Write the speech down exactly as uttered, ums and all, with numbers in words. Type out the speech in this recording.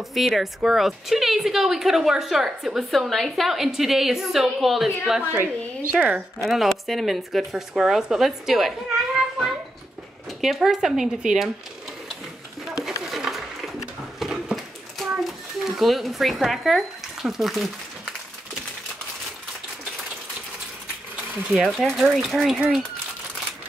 Feed our squirrels. Two days ago we could have wore shorts. It was so nice out, and today is so cold it's blustery. Sure. I don't know if cinnamon's good for squirrels, but let's do it. Can I have one? Give her something to feed him. Gluten-free cracker. Is he out there? Hurry, hurry, hurry.